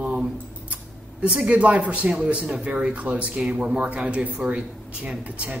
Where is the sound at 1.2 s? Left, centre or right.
Right.